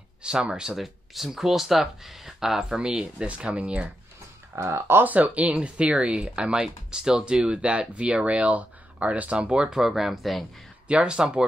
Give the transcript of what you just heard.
Summer. So there's some cool stuff for me this coming year. Also, in theory, I might still do that Via Rail Artist on Board program thing. The Artist on Board